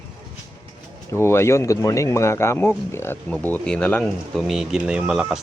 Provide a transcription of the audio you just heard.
So ayun, good morning mga kamog. At mabuti na lang, tumigil na yung malakas.